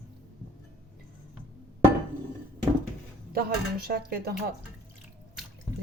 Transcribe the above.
Daha yumuşak ve daha